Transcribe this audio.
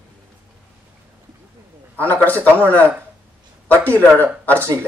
ஆனால் கடைசி தமிழனை பட்டியலில் அடிச்சிட்டீங்களே.